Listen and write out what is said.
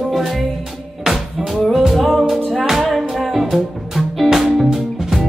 Away for a long time now.